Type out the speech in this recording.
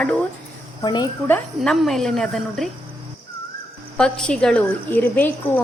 ಮಾಡುವ ಹೊಣೆ ಕೂಡ ನಮ್ಮ ಮೇಲೇನೆ ಅದ ನೋಡ್ರಿ. ಪಕ್ಷಿಗಳು ಇರಬೇಕು.